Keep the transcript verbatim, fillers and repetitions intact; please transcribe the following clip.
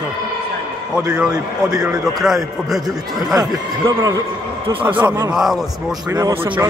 Odigrali, odigrali do kraja i pobedili, to je najbitnije. Dobro, tu smo se Pa dobro, malo, malo smo ušli, nemoguće.